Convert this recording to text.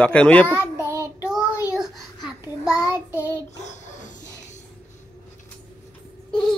అక్క నువ్వు చెప్పు. Birthday to you, happy birthday.